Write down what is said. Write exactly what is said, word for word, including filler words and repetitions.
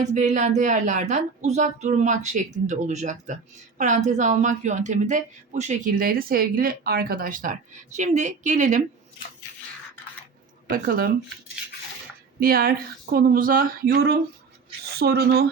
Verilen değerlerden uzak durmak şeklinde olacaktı. Parantez almak yöntemi de bu şekildeydi sevgili arkadaşlar. Şimdi gelelim bakalım diğer konumuza, yorum sorunu.